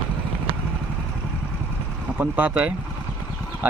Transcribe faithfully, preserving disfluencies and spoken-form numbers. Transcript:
आपण पाहताय.